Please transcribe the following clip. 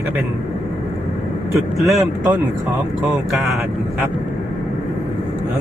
ก็เป็น จุดเริ่มต้นของโครงการครับ